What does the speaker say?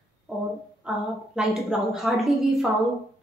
or light brown. Hardly we found.